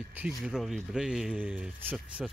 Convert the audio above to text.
Tigrovi, bre, c, c,